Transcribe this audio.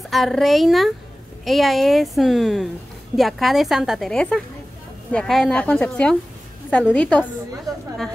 A Reina, ella es de acá de Santa Teresa, de acá de Nueva Concepción. Saluditos.